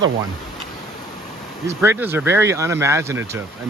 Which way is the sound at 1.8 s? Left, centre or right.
Centre.